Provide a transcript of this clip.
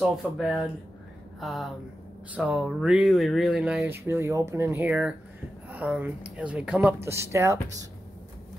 Sofa bed. So really, really nice, really open in here. As we come up the steps,